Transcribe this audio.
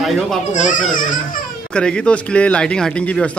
I hope आपको बहुत अच्छा लगेगा। करेगी तो उसके लिए लाइटिंग हाइटिंग की व्यवस्था।